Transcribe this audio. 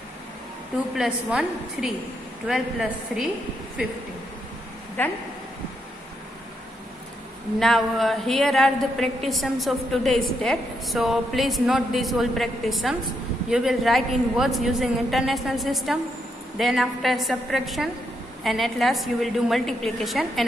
2 plus 1 3, 12 plus 3 15. Done. Now here are the practice sums of today's date. So please note these all practice sums. You will write in words using international system. Then after subtraction, and at last you will do multiplication and